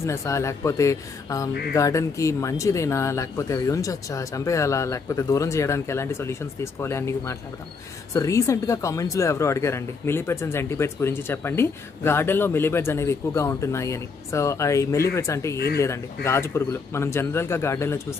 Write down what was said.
బిజినెసా, లేకపోతే గార్డెన్కి మంచిదేనా, లేకపోతే అవి ఉంచొచ్చా, చంపేయాలా, లేకపోతే దూరం చేయడానికి ఎలాంటి సొల్యూషన్స్ తీసుకోవాలి అన్ని మాట్లాడదాం. సో రీసెంట్గా కామెంట్స్లో ఎవరో అడిగారండి, మిలీపెడ్స్ అండ్ సెంటిపెడ్స్ గురించి చెప్పండి, గార్డెన్లో మిలీపెడ్స్ అనేవి ఎక్కువగా ఉంటున్నాయి అని. సో ఈ మిలీపెడ్స్ అంటే ఏం లేదండి, గాజు పురుగులు. మనం జనరల్గా గార్డెన్లో చూసే